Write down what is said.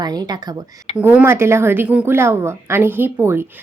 पाणी टाकावं. गोमातेला हळदी कुंकू लावावं आणि ही पोळी.